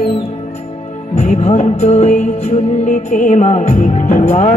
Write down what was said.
নিভন্ত এই চুল্লিতে মা একটু।